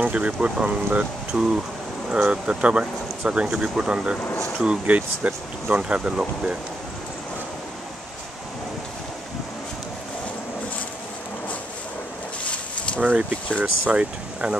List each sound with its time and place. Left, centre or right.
0.0 s speech: right
13.0 s speech: right